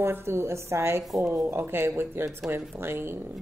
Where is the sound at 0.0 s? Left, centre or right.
Right.